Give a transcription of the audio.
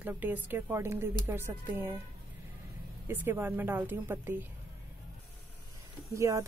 मतलब टेस्ट के अकॉर्डिंगली भी कर सकते हैं। इसके बाद मैं डालती हूँ पत्ती। ये आधा।